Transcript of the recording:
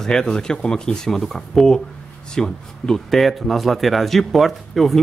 Retas aqui, ó, como aqui em cima do capô, em cima do teto, nas laterais de porta, eu vim